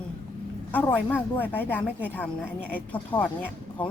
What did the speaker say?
อร่อยมากด้วยไปดาไม่เคยทำนะอันนี้ไอ้ทอดๆเนี่ยของ